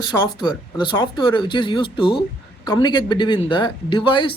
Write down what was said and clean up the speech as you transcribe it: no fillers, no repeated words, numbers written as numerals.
Software. அந்த software which is used to communicate between the device.